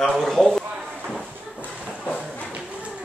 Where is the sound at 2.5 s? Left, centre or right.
Right.